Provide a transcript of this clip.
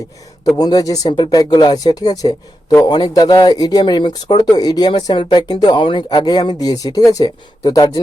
তো বন্ধুরা, যে স্যাম্পল প্যাকগুলো আছে, ঠিক আছে, তো অনেক দাদা ইডিএম রিমিক্স করে, তো ইডিএম এর স্যাম্পল প্যাক কিন্তু অনেক আগেই আমি দিয়েছি, ঠিক আছে। তো তার জন্য।